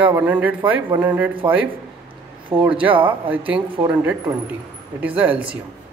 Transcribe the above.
105, 105, 4 ja, I think 420. It is the LCM.